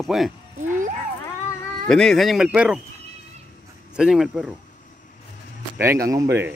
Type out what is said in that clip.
Pues. Vení, enséñenme el perro. Enséñenme el perro. Vengan, hombre.